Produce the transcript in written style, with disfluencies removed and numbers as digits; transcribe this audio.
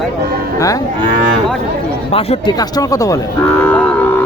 হ্যাঁ, 62। কাস্টমার কত বলে?